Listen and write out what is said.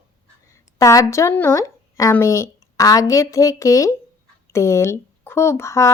তার জন্যই আমি আগে থেকেই তেল খুব।